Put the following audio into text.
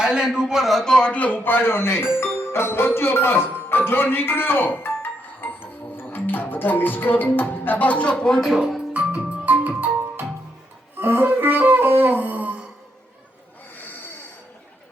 Silent ઉપર હતો એટલે ઉપાડ્યો નહીં. પહોંચ્યો બસ, જો નીકળ્યો. આટલા બધા મિસ કોલ. બસ જો પહોંચ્યો.